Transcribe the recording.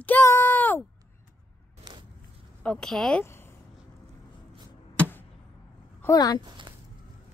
Go! Okay. Hold on.